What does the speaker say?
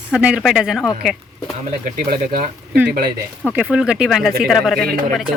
15 ರೂಪಾಯಿ dozen, okay. ಆಮೇಲೆ ಗಟ್ಟಿ ಬಳೆ ಬೇಕಾ? ಗಟ್ಟಿ ಬಳೆ ಇದೆ. ಓಕೆ, ಫುಲ್ ಗಟ್ಟಿ ಬ್ಯಾಂಗಲ್ಸ್ ಈ ಥರ ಬರುತ್ತೆ ನೋಡಿ, ತುಂಬಾ.